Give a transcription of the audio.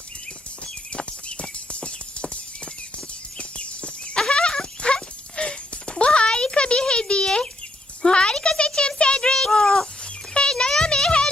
Bu harika bir hediye. Harika seçim Cedric. Aa. Hey Naomi.